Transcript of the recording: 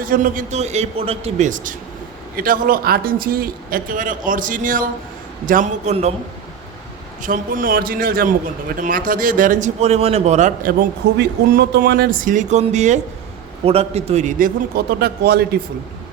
জন্য কিন্তু এই প্রোডাক্টটি বেস্ট। এটা হলো 8 ইঞ্চি একেবারে অরিজিনাল জাম্বু কন্ডম, সম্পূর্ণ অরিজিনাল জাম্বু কন্ডম। এটা মাথা দিয়ে 1.5 ইঞ্চি পরিমাণে ভরাট এবং খুবই উন্নত মানের সিলিকন দিয়ে প্রোডাক্টটি তৈরি। দেখুন কতটা কোয়ালিটিফুল।